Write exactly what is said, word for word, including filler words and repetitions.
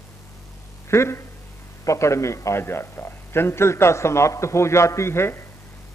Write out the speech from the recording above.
फिर पकड़ में आ जाता है, चंचलता समाप्त हो जाती है।